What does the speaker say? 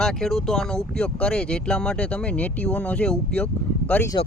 ખેડૂતો આનો ઉપયોગ કરે છે, એટલા માટે તમે નેટિવોનો છે ઉપયોગ કરી શકો.